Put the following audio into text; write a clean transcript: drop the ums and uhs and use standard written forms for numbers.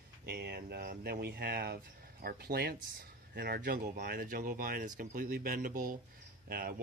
And then we have our plants and our jungle vine. The jungle vine is completely bendable.